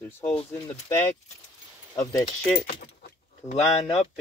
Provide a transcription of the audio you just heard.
There's holes in the back of that shit to line up.